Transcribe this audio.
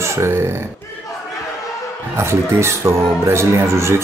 Αθλητής στο Brazilian Jiu-Jitsu.